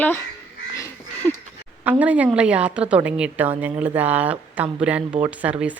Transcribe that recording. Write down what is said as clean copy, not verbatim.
അങ്ങനെ ഞങ്ങൾ യാത്ര തുടങ്ങിയിട്ടോ. ഞങ്ങളിതാ തമ്പുരാൻ ബോട്ട് സർവീസ്.